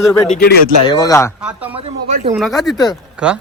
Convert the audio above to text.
रुपये तिकीट घेतला, हे बघा. हातामध्ये मोबाईल ठेवू नका तिथं. का?